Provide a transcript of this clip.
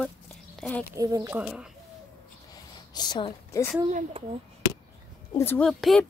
What the heck even going on? So this is my pool. It's with people.